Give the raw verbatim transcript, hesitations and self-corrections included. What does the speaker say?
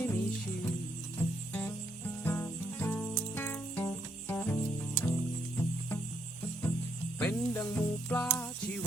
มีชื่อ เป็นดังหมูปลาที่